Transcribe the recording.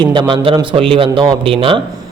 இந்த மந்திரம் சொல்லி வந்தோம் அப்படின்னா